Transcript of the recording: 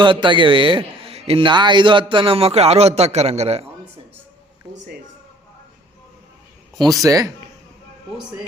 10 ಆಗ್ಯಾವಿ. ಇನ್ನು ನಾ 5:10, ನಮ್ಮ ಮಕ್ಕಳು 6:10 ಹಾಕಾರ ಹಂಗಾರೆ. Nonsense. Who says? ಹುಸ್ಸೆ. Who says?